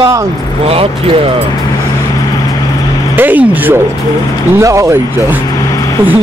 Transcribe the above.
Song. Fuck yeah. Angel. No, Angel.